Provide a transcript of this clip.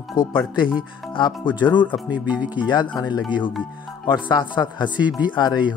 को पढ़ते ही आपको ज़रूर अपनी बीवी की याद आने लगी होगी और साथ साथ हंसी भी आ रही।